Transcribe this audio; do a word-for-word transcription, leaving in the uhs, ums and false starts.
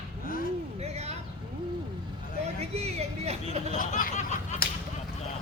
นะครับ โดนขยี้อย่างเดียว บินละ